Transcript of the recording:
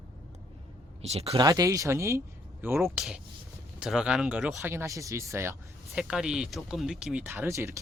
이제 그라데이션이 요렇게 들어가는 거를 확인하실 수 있어요. 색깔이 조금 느낌이 다르죠. 이렇게.